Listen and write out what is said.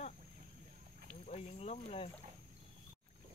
ยังไปยังล้มเลย